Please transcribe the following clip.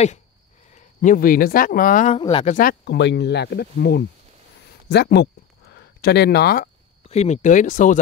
Nhưng vì nó rác, nó là cái rác của mình là cái đất mùn, rác mục, cho nên nó khi mình tưới nó sô.